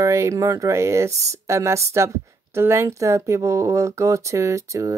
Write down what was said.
A murderer is messed up. The length people will go to to